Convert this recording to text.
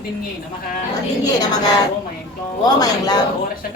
தின்யை நமக. நந்தின்யை நமக. ஓம் I'm க்ளௌம். Om I'm க்ளௌம். கோரஷ.